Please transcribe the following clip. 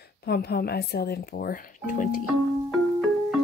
Pom-pom, I sell them for $20.